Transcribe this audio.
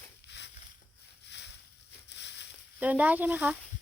เดินได้ใช่ไหมคะ?